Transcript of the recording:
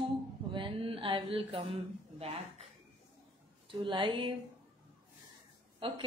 When I will come back to live. Okay.